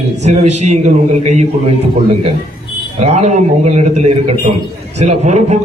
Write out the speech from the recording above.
சில விஷயங்கள் உங்கள் கைக்குள் வைத்துக் கொள்ளுங்கள். ராணுவம் உங்களிடத்தில் இருக்கட்டும். சில பொறுப்பு.